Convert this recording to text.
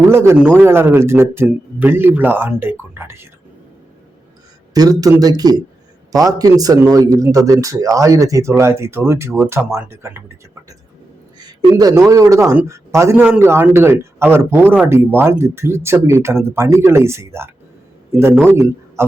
உலக நோயாளர்கள் தினத்தின் வெள்ளி விழா ஆண்டை கொண்டாடுகிறோம். திருத்தந்தைக்கு பார்க்கின்சன் நோய் இருந்ததென்று 1991ஆம் ஆண்டு கண்டுபிடிக்கப்பட்டது. இந்த நோயோடு தான் 14 ஆண்டுகள் அவர் போராடி வாழ்ந்து திருச்சபையில் தனது பணிகளை செய்தார். இந்த நோயில்